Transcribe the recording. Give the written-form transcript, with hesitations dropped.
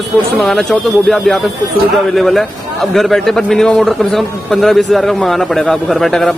Sports से मंगाना चाहो तो वो भी आप यहाँ पे सुविधा अवेलेबल है। अब घर बैठे पर मिनिमम ऑर्डर कम से कम 15-20 हज़ार का मंगाना पड़ेगा आपको घर बैठे अगर आप।